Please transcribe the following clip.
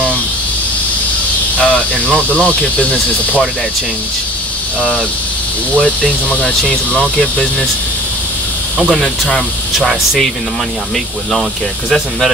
And the lawn care business is a part of that change. What things am I going to change in the lawn care business? I'm going to try saving the money I make with lawn care, because that's another